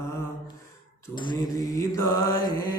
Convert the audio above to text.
তুমি হৃদয়ে।